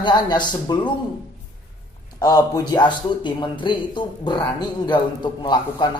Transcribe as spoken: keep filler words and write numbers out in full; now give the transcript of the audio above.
Pertanyaannya, sebelum uh, Puji Astuti, menteri itu berani enggak untuk melakukan